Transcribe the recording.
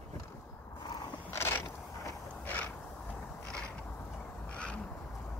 (no speech)